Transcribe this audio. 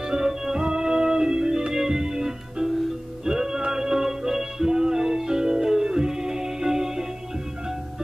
Upon me with thy welcome smile serene.